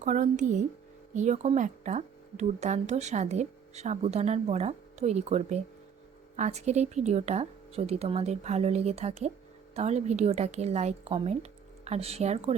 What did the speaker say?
উপকরণ দিয়েই এইরকম একটা দুর্দান্ত স্বাদের সাবুদানার বড়া তৈরি করবে। আজকের এই ভিডিওটা যদি তোমাদের ভালো লেগে থাকে তাহলে ভিডিওটাকে লাইক, কমেন্ট আর শেয়ার করে।